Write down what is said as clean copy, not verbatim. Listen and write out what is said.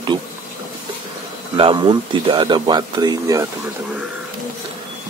Hidup, namun tidak ada baterainya teman-teman.